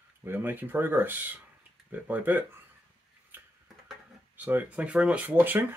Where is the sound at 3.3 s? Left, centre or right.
Centre.